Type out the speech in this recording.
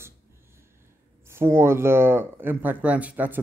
For the impact wrench, that's a